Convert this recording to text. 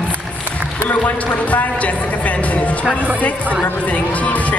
Number 125, Jessica Fenton is 26 and representing Team